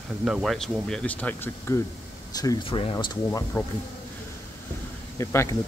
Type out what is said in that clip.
There's no way it's warm yet. This takes a good 2-3 hours to warm up properly. If back in the